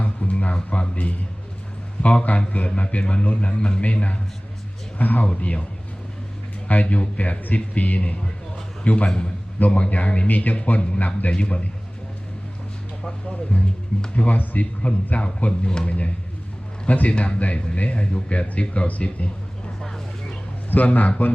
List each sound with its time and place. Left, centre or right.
0.0 s a sound: left
0.5 s a man's voice: left
4.9 s speech: left
5.2 s a man's voice: left
6.7 s a man's voice: left
9.6 s a man's voice: left
10.2 s a man's voice: left
13.5 s a man's voice: left
16.8 s a man's voice: left
20.7 s a man's voice: left